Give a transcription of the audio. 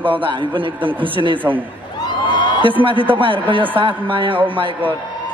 पाउँदा हामी पनि एकदम खुसी नै छौँ। त्यसमाथि तपाईँहरूको यो साथ माया, ओ my God.